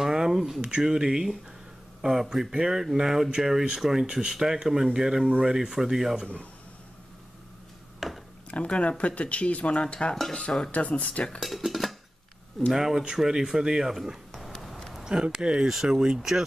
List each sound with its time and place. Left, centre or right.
0.0 s a sound: centre
0.6 s speech: centre
8.0 s a sound: centre
8.5 s speech: left
10.7 s speech: left
11.3 s speech: centre
14.3 s a sound: centre
15.3 s speech: right
15.6 s speech: centre